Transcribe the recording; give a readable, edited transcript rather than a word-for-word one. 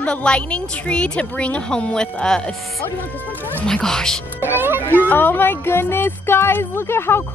The lightning tree to bring home with us. Oh, do you want this one? Oh my gosh. Oh my goodness, guys, look at how